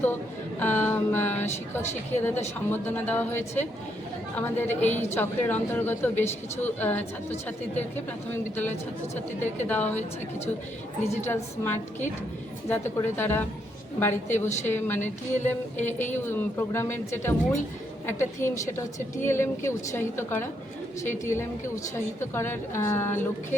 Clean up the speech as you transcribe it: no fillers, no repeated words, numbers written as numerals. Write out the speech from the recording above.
তো শিক্ষক শিক্ষিকাদের সম্বর্ধনা দেওয়া হয়েছে। আমাদের এই চক্রের অন্তর্গত বেশ কিছু ছাত্রছাত্রীদেরকে, প্রাথমিক বিদ্যালয়ের ছাত্রছাত্রীদেরকে দেওয়া হয়েছে কিছু digital smart kit, যাতে করে তারা বাড়িতে বসে, মানে টিএলএম, এই প্রোগ্রামের যেটা মূল একটা থিম সেটা হচ্ছে টিএলএমকে উৎসাহিত করা। সেই টিএলএমকে উৎসাহিত করার লক্ষ্যে।